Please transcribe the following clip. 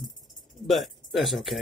But that's okay.